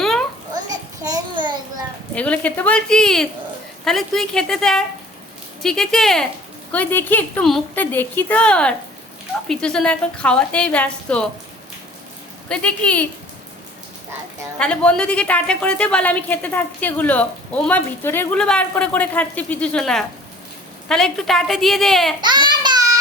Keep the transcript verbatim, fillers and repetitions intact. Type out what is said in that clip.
এগুলো খেতে বলছিস? তাহলে তুই খেতে থাক, ঠিক আছে? কই দেখি একটু মুখটা দেখি তোর। পিতু সোনা এখন খাওয়াতেই ব্যস্ত। কই দেখি, তাহলে বন্ধুদিকে টাটা করে দে, বল আমি খেতে থাকছি এগুলো। ও মা, ভিতরের গুলো বার করে করে খাচ্ছে পিতু সোনা। তাহলে একটু টাটা দিয়ে দে।